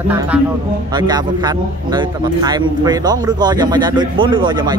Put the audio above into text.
តាមដានរហូត ហើយការហ្វឹកហាត់នៅតែបន្ថែមទ្វេដងឬក៏យ៉ាងម៉េចដែរដូចមុនឬក៏យ៉ាងម៉េច?